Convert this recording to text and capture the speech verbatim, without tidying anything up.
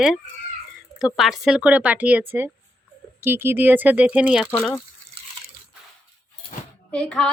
তো পার্সেল করে পাঠিয়েছে, কি কি দিয়েছে দেখে নি এখনো। এই খাওয়া।